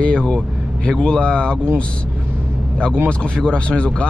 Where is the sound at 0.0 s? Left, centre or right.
Centre.